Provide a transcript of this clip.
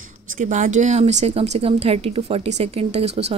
उसके बाद जो है हम इसे कम से कम 30 to 40 second तक इसको।